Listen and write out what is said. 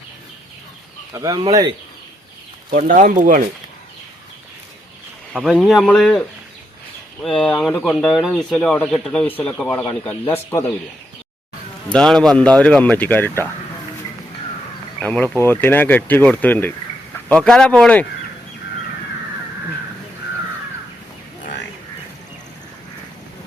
അപ്പൊ നമ്മളെ കൊണ്ടാകാൻ പോവാണ്. അപ്പൊ ഇനി നമ്മള് അങ്ങോട്ട് കൊണ്ടുപോകണ വിസലും അവിടെ കിട്ടണ വിസലൊക്കെ പാടെ കാണിക്കാം. ലെസ് കൊതവില്ല. ഇതാണ് പന്താവൂര് കമ്മിറ്റിക്കാരിട്ടാ. നമ്മൾ പോത്തിനെ കെട്ടി കൊടുത്തിട്ടുണ്ട്. ഒക്കാതാ പോണ്.